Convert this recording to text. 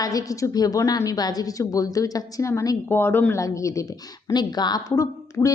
বাজে কিছু ভেবো না, আমি বাজে কিছু বলতেও চাচ্ছি না, মানে গরম লাগিয়ে দেবে, মানে গা পুরো পুড়ে।